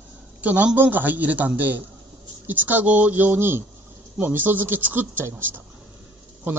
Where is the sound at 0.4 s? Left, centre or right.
Centre.